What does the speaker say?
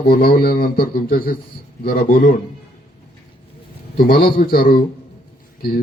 बोलावल्यानंतर तुमच्याशीच जरा बोलून तुम्हालाच विचारू की.